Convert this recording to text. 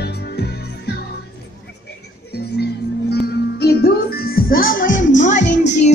Идут самые маленькие.